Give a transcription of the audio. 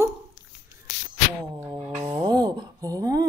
Oh.